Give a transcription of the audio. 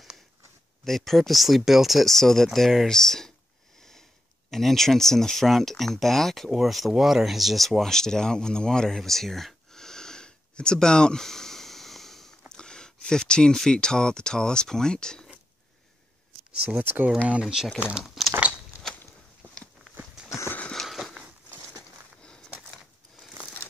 They purposely built it so that there's an entrance in the front and back, or if the water has just washed it out when the water was here. It's about 15 feet tall at the tallest point. So let's go around and check it out.